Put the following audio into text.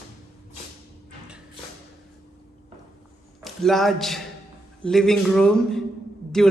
Large living room, dual.